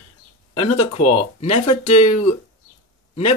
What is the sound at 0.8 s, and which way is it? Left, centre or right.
Speech, left.